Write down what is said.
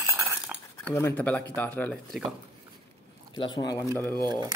Ovviamente per la chitarra elettrica, che la suonavo quando avevo.